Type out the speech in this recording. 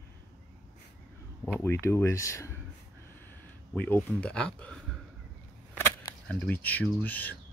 What we do is we open the app and we choose